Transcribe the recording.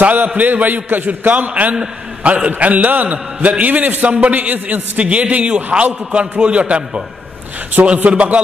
A place where you should come and learn that even if somebody is instigating you, how to control your temper. So in Surah Baqarah,